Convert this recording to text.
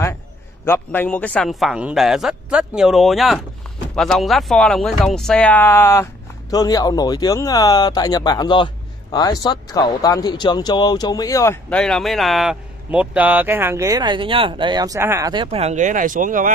Đấy, gập thành một cái sàn phẳng để rất rất nhiều đồ nhá. Và dòng RAV4 là một cái dòng xe thương hiệu nổi tiếng tại Nhật Bản rồi. Đấy, xuất khẩu toàn thị trường châu Âu, châu Mỹ rồi. Đây là mới là một cái hàng ghế này thôi nhá. Đây em sẽ hạ tiếp cái hàng ghế này xuống cho bác.